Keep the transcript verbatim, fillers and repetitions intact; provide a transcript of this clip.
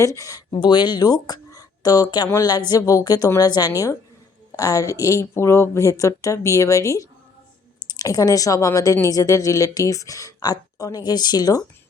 বউয়ের লুক। তো কেমন লাগছে বউকে তোমরা জানিও। আর এই পুরো ভেতরটা বিয়েবাড়ির, এখানে সব আমাদের নিজেদের রিলেটিভ আর অনেকে ছিল।